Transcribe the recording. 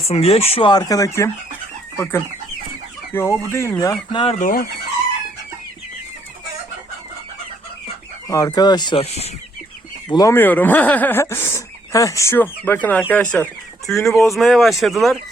Diye şu arkadaki. Bakın. Yo, bu değil mi ya? Nerede o? Arkadaşlar. Bulamıyorum. Heh, şu. Bakın arkadaşlar. Tüyünü bozmaya başladılar.